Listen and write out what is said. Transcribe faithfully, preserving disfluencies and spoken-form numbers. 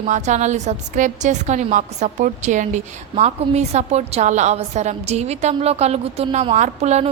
మా ఛానల్ని సబ్స్క్రైబ్ చేసుకొని మాకు సపోర్ట్ చేయండి. మాకు మీ సపోర్ట్ చాలా అవసరం. జీవితంలో కలుగుతున్న మార్పులను.